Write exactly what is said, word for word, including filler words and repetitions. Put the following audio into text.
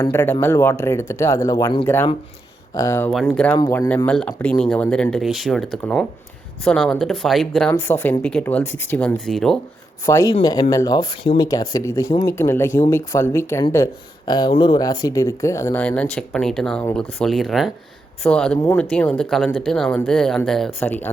Hundred ML water எடுத்துகிட்டு அதில் one gram one gram one ml அப்படி நீங்கள் வந்து ரெண்டு ரேஷியோ எடுத்துக்கணும். ஸோ நான் வந்துட்டு five grams of N P K twelve sixty one zero, five ml of humic acid. இது ஹியூமிக்னு இல்லை, humic, fulvic and இன்னொரு ஒரு ஆசிட் இருக்குது. அது நான் என்னென்னு செக் பண்ணிவிட்டு நான் உங்களுக்கு சொல்லிடுறேன். ஸோ அது மூணுத்தையும் வந்து கலந்துட்டு நான் வந்து அந்த சாரி.